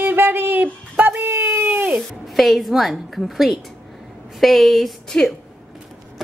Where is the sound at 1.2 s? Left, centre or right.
Right.